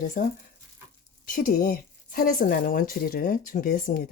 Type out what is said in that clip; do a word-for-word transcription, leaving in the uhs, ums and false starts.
그래서 피리, 산에서 나는 원추리를 준비했습니다.